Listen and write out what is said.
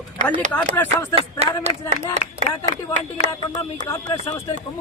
మళ్ళీ కార్పొరేట్ సంస్థలు ప్రారంభించిన ఫ్యాకల్టీ వాంటింగ్ లేకుండా మీ కార్పొరేట్ సంస్థలు కొమ్ము.